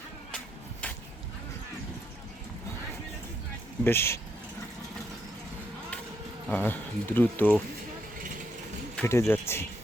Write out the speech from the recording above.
বেশ দ্রুত হেঁটে যাচ্ছি।